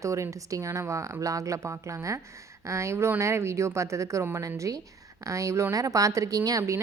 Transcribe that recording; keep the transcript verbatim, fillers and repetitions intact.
ஒரு இன்ட்ரெஸ்டிங்கான வா விலாகில் பார்க்கலாங்க. இவ்வளோ நேரம் வீடியோ பார்த்ததுக்கு ரொம்ப நன்றி. இவ்வளோ நேரம் பார்த்துருக்கீங்க அப்படின்னா.